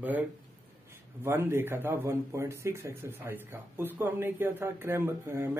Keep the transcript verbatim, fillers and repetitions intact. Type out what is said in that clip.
One देखा था, one point six exercise का, उसको हमने किया था क्रैमर।